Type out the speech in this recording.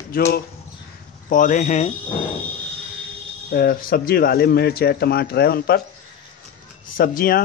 जो पौधे हैं सब्जी वाले, मिर्च है, टमाटर है, उन पर सब्जियां।